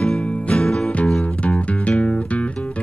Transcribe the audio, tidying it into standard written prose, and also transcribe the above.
(no speech)